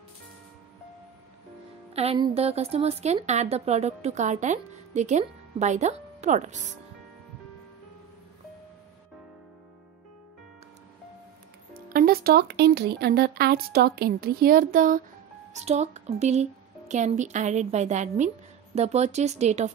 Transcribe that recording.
And the customers can add the product to cart and they can buy the products. Under stock entry, under add stock entry, here the stock bill can be added by the admin, the purchase date of